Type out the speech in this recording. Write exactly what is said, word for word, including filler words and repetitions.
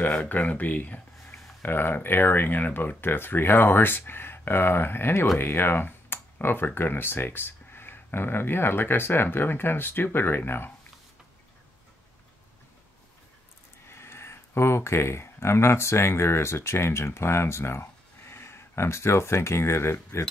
uh, gonna be uh, airing in about uh, three hours. Uh, anyway, uh, oh, for goodness sakes. Uh, yeah, like I said, I'm feeling kind of stupid right now. Okay, I'm not saying there is a change in plans now. I'm still thinking that it, it.